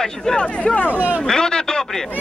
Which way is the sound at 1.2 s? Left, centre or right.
Left.